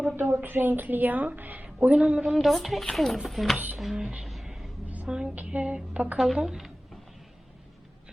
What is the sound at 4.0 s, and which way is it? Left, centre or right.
Music, right.